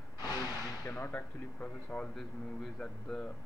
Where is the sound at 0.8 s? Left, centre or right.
Left.